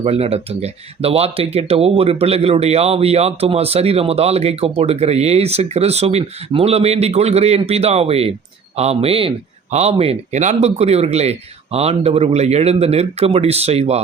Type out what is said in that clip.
வழிநடத்துங்க. இந்த வார்த்தை கேட்ட ஒவ்வொரு பிள்ளைகளுடைய ஆவி, ஆத்துமா, சரீரம் ஆளுகைக்கு கொடுக்கிற இயேசு கிறிஸ்துவின் மூலம் வேண்டிக் கொள்கிறேன் பிதாவே, ஆமேன், ஆமேன். என் அன்புக்குரியவர்களே, ஆண்டவர் உங்களை எழுந்து நிற்கும்படி செய்வார்.